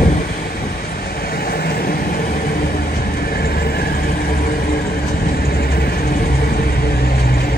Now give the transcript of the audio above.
(no speech)